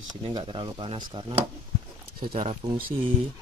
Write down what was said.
Sini nggak terlalu panas karena secara fungsi.